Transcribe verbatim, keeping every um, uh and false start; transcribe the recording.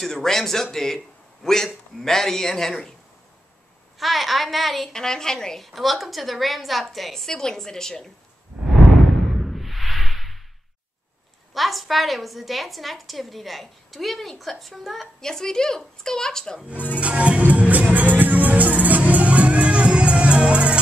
To the Rams Update with Maddie and Henry. Hi, I'm Maddie. And I'm Henry. And welcome to the Rams Update. Siblings Edition. Last Friday was the Dance and Activity Day. Do we have any clips from that? Yes, we do. Let's go watch them.